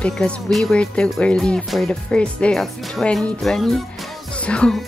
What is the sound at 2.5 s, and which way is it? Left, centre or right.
Speech, centre.